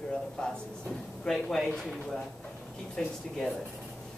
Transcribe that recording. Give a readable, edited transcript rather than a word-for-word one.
Your other classes. Great way to keep things together.